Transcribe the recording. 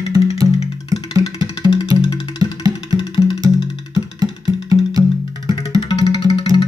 (no speech)